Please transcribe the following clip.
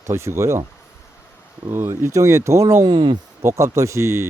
도시고요. 일종의 도농 복합도시.